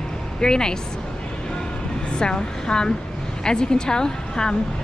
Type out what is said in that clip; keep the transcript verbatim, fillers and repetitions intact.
Very nice. So, um, as you can tell, um,